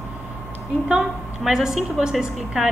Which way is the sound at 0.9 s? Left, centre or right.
Centre.